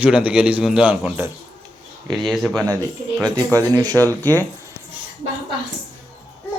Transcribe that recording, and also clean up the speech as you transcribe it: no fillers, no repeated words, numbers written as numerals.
చూడు ఎంత గలీజ్గా ఉందో అనుకుంటారు. వీడు చేసే పని అది. ప్రతి 10 నిమిషాలకి. బాబా.